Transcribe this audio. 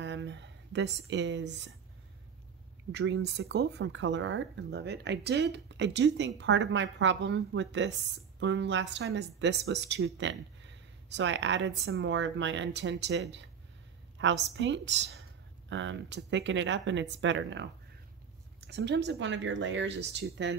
This is Dreamsicle from ColourArte. I love it. I do think part of my problem with this bloom last time is this was too thin. So I added some more of my untinted house paint to thicken it up, and it's better now. Sometimes if one of your layers is too thin,